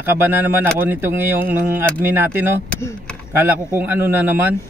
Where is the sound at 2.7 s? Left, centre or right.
Centre.